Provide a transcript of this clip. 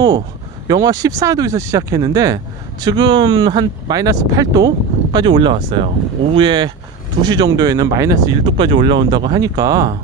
영하 14도에서 시작했는데 지금 한 마이너스 8도까지 올라왔어요. 오후에 2시 정도에는 마이너스 1도까지 올라온다고 하니까.